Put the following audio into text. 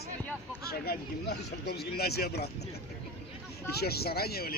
Шагать в гимназию, а потом с гимназии обратно. Еще ж заранее.